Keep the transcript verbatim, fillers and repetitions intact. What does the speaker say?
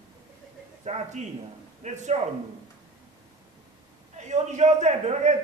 Stamattina, nel sonno. E io dicevo sempre, ma che